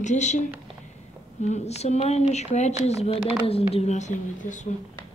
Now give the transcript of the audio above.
Condition. Some minor scratches, but that doesn't do nothing with this one.